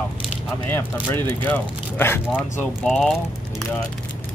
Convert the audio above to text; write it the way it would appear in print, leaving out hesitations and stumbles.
I'm amped. I'm ready to go. Lonzo Ball. We got.